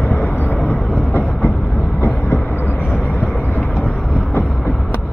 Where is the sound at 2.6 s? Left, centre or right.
Left.